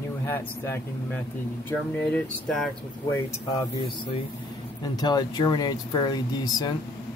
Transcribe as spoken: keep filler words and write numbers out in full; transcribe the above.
New hat stacking method. You germinate it, stacked with weights, obviously, until it germinates fairly decent.